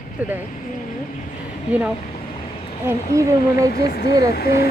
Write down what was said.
Today. You know, and even when they just did a thing.